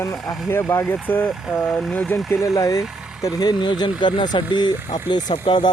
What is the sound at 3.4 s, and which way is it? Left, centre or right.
Speech, left.